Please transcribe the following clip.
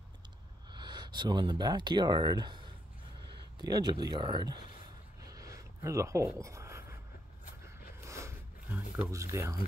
So in the backyard, the edge of the yard, there's a hole. And it goes down.